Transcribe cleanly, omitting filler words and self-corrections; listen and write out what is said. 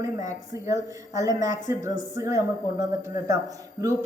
മാക്സികൾ അല്ലെ മാക്സി ഡ്രസ്സുകൾ നമ്മൾ കൊണ്ടുവന്നിട്ടുണ്ട് കേട്ടോ. ഗ്രൂപ്പ്.